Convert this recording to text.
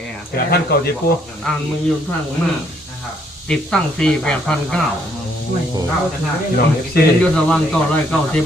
8,900 ติปู่ อ่านมึงอยู่ทางมา ติดตั้งฟรี 8,900 พี่น้อง FC เห็นอยู่สว่าง 990